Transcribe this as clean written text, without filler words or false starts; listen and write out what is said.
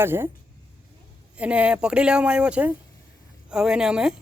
છે, એને પકડી લેવામાં આવ્યો છે. હવે એને અમે.